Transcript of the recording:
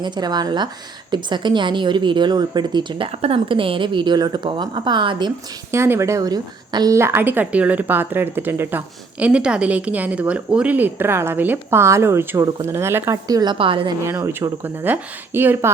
ചിരവാനുള്ള ടിപ്സൊക്കെ ഞാൻ ഈ ഒരു വീഡിയോയിൽ ഉൾപ്പെടുത്തിയിട്ടുണ്ട്. അപ്പോൾ നമുക്ക് നേരെ വീഡിയോയിലോട്ട് പോവാം. അപ്പോൾ ആദ്യം ഞാനിവിടെ ഒരു നല്ല അടികട്ടിയുള്ളൊരു പാത്രം എടുത്തിട്ടുണ്ട് കേട്ടോ. എന്നിട്ട് അതിലേക്ക് ഞാനിതുപോലെ 1 ലിറ്റർ അളവിൽ പാൽ ഒഴിച്ചു കൊടുക്കുന്നുണ്ട്. നല്ല കട്ടിയുള്ള പാല് തന്നെയാണ് ഒഴിച്ചു കൊടുക്കുന്നത്. ഈ ഒരു